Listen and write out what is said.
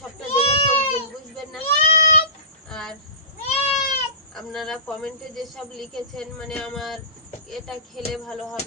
সবটা দেবো, কেউ ভুল বুঝবেন না। আর আপনারা কমেন্টে যেসব লিখেছেন, মানে আমার এটা খেলে ভালো হবে।